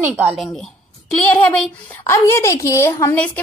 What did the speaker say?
निकालेंगे। क्लियर है भाई। अब ये देखिए हमने इसके